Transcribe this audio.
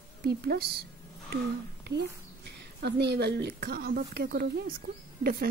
P plus 2 r, ठीक है। आपने ये वैल्यू लिखा, अब आप क्या करोगे, इसको डिफरेंशिएट।